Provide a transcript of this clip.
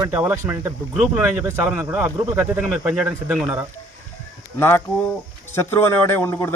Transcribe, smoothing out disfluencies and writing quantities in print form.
అవలక్షణం ఏంటంటే గ్రూపులు ఉన్నాయని చెప్పేసి చాలా మంది అనుకుంటారు. ఆ గ్రూపులకు అతీతంగా మీరు పనిచేయడానికి సిద్ధంగా ఉన్నారా? నాకు శత్రువు అనేవాడే ఉండకూడదు.